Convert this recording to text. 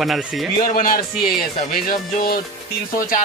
बनारसी है। प्योर बनारसी है ये सब। ये सब जो 300-400।